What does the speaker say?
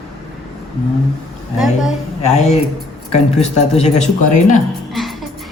આ એ કન્ફ્યુઝ થતું છે કે શું કરે ને.